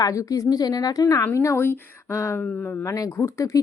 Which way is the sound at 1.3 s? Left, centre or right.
Left.